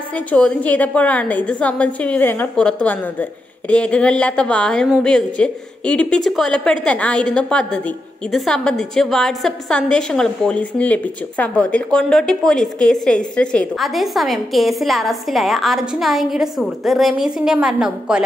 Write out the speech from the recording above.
ചോദ്യം ചെയ്തപ്പോഴാണ് ഇത് സംബന്ധിച്ച വിവരങ്ങൾ പുറത്തു വന്നത്. രേഖകളില്ലാത്ത വാഹനം ഉപയോഗിച്ച് ഇടിപ്പിച്ച് കൊലപ്പെടുത്താൻ ആയിരുന്നു പദ്ധതി. ഇത് സംബന്ധിച്ച് വാട്സപ്പ് സന്ദേശങ്ങളും പോലീസിന് ലഭിച്ചു. സംഭവത്തിൽ കൊണ്ടോട്ടി police case register ചെയ്തു. അതേസമയം കേസിൽ അറസ്റ്റിലായ അർജുൻ ആയങ്കിയുടെ സുഹൃത്ത് റമീസിന്റെ മരണവും.